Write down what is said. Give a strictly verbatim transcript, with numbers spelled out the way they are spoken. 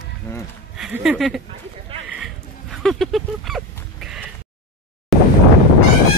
Hmm.